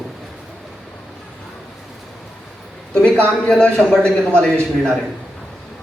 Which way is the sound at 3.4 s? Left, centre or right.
Centre.